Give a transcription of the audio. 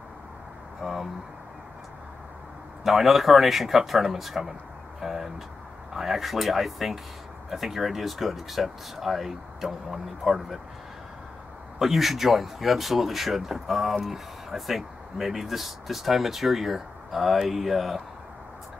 Now I know the Coronation Cup tournament's coming, and I think your idea is good, except I don't want any part of it. But you should join. You absolutely should. I think maybe this time it's your year. I